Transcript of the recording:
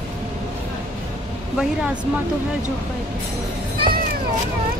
वही राजमा तो है जो।